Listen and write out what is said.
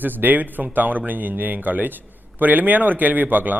This is David from Thamirabarani Engineering College. இப்போ ஒரு எளிமையான ஒரு கேள்வியை பார்க்கலாம்.